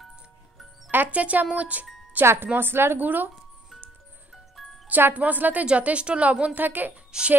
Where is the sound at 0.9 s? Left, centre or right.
Right.